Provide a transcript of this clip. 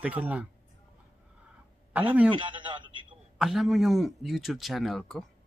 Teka lang. Alam mo yung YouTube channel ko?